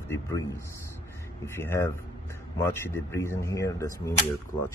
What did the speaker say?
Debris. If you have much debris in here, that means your clutch.